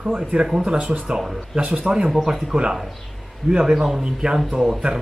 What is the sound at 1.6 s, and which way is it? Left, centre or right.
Speech, right.